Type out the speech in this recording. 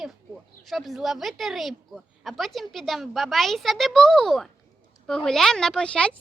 Щоб зловити рибку, а потім підемо в бабаї садибу. Погуляємо на площадці.